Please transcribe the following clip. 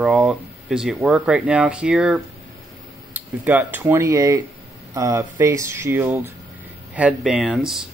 We're all busy at work right now. Here we've got 28 Faceshield headbands.